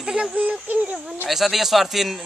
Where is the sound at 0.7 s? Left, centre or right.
Right.